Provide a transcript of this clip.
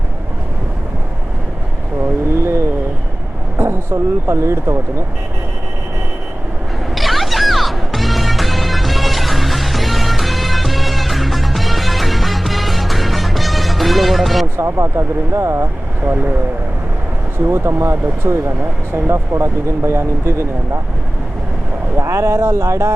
So ಇಲ್ಲಿ ಸ್ವಲ್ಪ lead ತೊಗೋತೀನಿ. ಕುಂಬ್ಳಗೋಡ ಹತ್ರ ಒಂದು ಸ್ಟಾಪ್ ಹಾಕೋದ್ರಿಂದ ಸೊ ಅಲ್ಲಿ ಶಿವು ತಮ್ಮ ದಚ್ಚು ಇದ್ದಾನೆ, ಸೆಂಡ್ ಆಫ್ ಕೊಡೋಕ್ಕಿದ್ದೀನಿ ಭಯ ನಿಂತಿದ್ದೀನಿ ಅಂದ. ಯಾರ್ಯಾರೋ ಲಡ.